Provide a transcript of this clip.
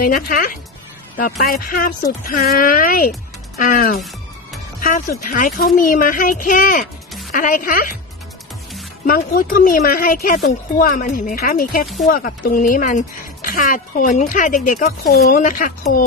นะคะ ต่อไปภาพสุดท้ายอ้าว ภาพสุดท้ายเขามีมาให้แค่อะไรคะ มังคุดเขามีมาให้แค่ตรงขั้วมันเห็นไหมคะมีแค่ขั้วกับตรงนี้มันขาดผลค่ะเด็กๆก็โค้งนะคะโค้